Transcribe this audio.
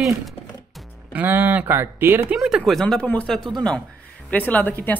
Ah, carteira, tem muita coisa, não dá pra mostrar tudo não. Pra esse lado aqui tem as